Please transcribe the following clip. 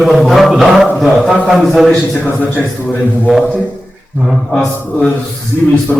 Приватбанку, да? Да, так там і залишиться казначейство орендувати, а з лівої сторони.